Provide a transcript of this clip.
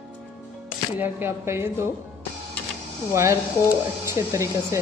तो जाके आपका ये दो वायर को अच्छे तरीके से।